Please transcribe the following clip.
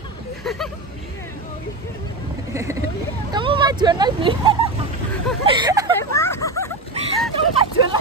Kamu majuan lagi. Kamu majuan.